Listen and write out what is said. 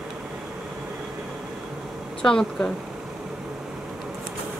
চমৎকার।